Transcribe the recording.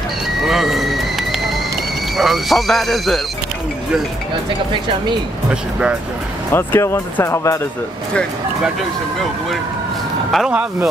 How bad is it? Yo, take a picture of me. That shit's bad, yo. On a scale of 1 to 10, how bad is it? 10. If I drink some milk with it. I don't have milk.